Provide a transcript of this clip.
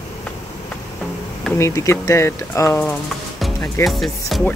We need to get that, I guess it's